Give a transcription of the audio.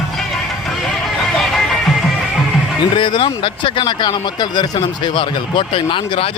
இன்றைய தினம் லட்சக்கணக்கான மக்கள் தரிசனம் செய்வார்கள். கோட்டை 4 ராஜ.